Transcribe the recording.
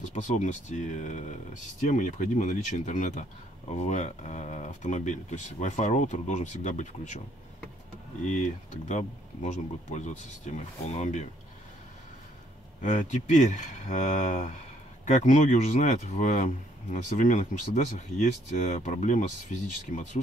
Работоспособности системы необходимо наличие интернета в автомобиле. То есть Wi-Fi роутер должен всегда быть включен. И тогда можно будет пользоваться системой в полном объеме. Теперь, как многие уже знают, в современных Мерседесах есть проблема с физическим отсутствием.